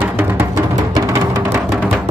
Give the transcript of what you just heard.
(no speech)